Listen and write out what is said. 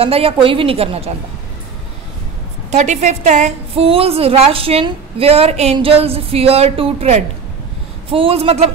چاہندا جاں کوئی وی نہیں کرنا چاہندا۔ 35th ہے، "Fools rush in where angels fear to tread." Fools مطلب۔